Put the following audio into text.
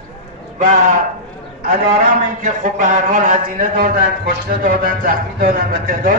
و علیرغم اینکه خب به هر حال هزینه دادن، کشته دادن، زخمی دادن و تعداد.